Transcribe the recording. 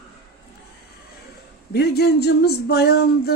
Bir gencimiz bayandır.